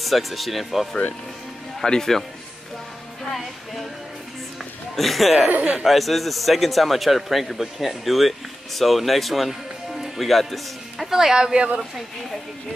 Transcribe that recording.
Sucks that she didn't fall for it. How do you feel? I feel great. Alright, so this is the second time I try to prank her but can't do it. So next one, we got this. I feel like I would be able to prank you if I could.